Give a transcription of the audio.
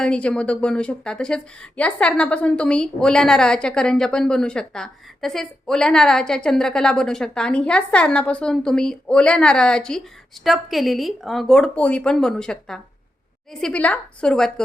चाळणीचे मोदक बनवू शकता. तसेच याच सारणापासून तुम्ही ओल्या नारळाच्या करंज्या पण बनवू शकता. तसेच ओल्या नारळाच्या चंद्रकला बनवू शकता आणि ह्याच सारणापासून तुम्ही ओल्या नारळाची स्टफ केलेली गोड पोळी पण बनवू शकता. रेसिपीला सुरुवात करू.